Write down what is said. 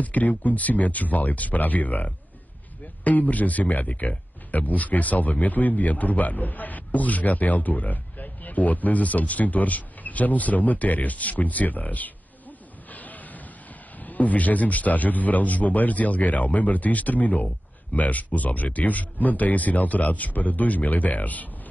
Adquiriu conhecimentos válidos para a vida. A emergência médica, a busca e salvamento em ambiente urbano, o resgate em altura ou a utilização de extintores já não serão matérias desconhecidas. O 20º estágio de verão dos Bombeiros de Algueirão Mem Martins terminou, mas os objetivos mantêm-se inalterados para 2010.